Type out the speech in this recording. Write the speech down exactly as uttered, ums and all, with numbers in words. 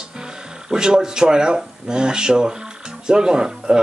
Would you like to try it out? Nah, sure. So I'm gonna. Uh,